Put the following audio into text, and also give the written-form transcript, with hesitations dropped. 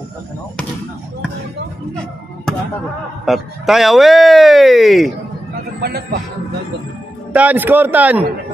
Patay away! Tan, score Tan.